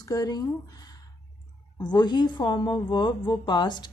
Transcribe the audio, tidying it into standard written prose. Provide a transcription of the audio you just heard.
कर रही हूँ, वही form of verb वो पास्ट।